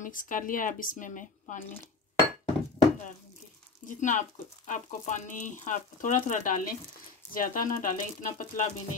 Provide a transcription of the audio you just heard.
Mix कर लिया। अब इसमें मैं पानी डालूँगी, जितना आपको पानी आप थोड़ा थोड़ा डालें, ज़्यादा ना डालें, इतना पतला भी नहीं।